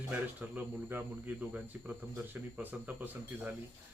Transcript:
Marriage ठरलं. मुलगा मुलगी दोघांची प्रथम दर्शनी पसंतापसंती झाली.